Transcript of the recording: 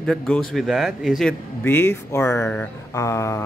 That goes with that? Is it beef or